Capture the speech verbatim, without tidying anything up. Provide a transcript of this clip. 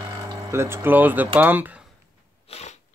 Let's close the pump.